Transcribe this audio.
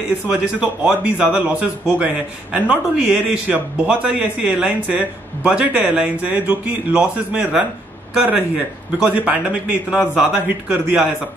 इस वजह से तो और भी ज्यादा लॉसेस हो गए हैं। And not only Air Asia, बहुत सारी ऐसी एयरलाइंस है, बजट एयरलाइंस है जो कि लॉसेस में रन कर रही है, because ये पैंडेमिक ने इतना ज्यादा हिट कर दिया है सबको।